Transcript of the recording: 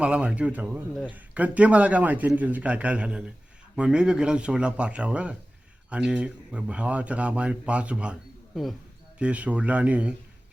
मला माहिती होतं हो. कारण ते मला काय माहिती नाही त्यांचं काय काय झालेलं आहे. मग मी बी ग्रंथ सोडला पाटावर आणि भावार्थ रामायण 5 भाग ते सोडला आणि.